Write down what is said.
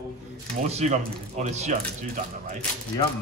唔好輸咁遠，我哋輸人唔輸陣係咪？而家。